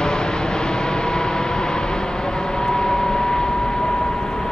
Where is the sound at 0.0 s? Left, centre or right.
Centre.